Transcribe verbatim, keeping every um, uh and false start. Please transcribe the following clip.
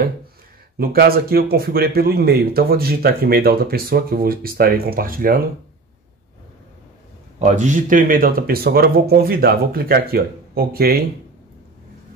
No caso aqui eu configurei pelo e-mail, então vou digitar aqui o e-mail da outra pessoa que eu vou estarei compartilhando. Ó, digitei o e-mail da outra pessoa, agora eu vou convidar, vou clicar aqui, ó, ok.